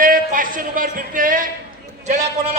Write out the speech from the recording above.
500 रुपये फिरते. ज्याला कोणाला.